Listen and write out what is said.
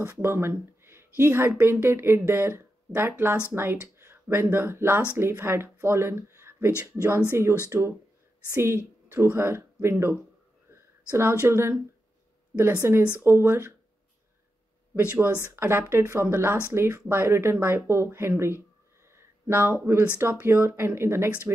Of Burman. He had painted it there that last night when the last leaf had fallen, which Johnsy used to see through her window. So now, children, the lesson is over, which was adapted from The Last Leaf written by O. Henry. Now we will stop here, and in the next video.